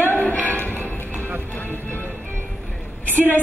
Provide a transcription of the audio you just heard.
Всероссийского.